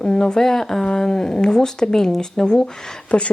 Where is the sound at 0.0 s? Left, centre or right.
Centre.